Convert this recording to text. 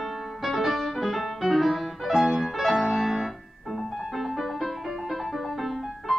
(no speech)